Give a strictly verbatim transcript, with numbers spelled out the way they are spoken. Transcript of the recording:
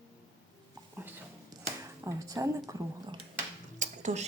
Ось. А оця не кругла. Тож